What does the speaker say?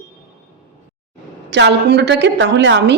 চাল কুমড়োটাকে তাহলে আমি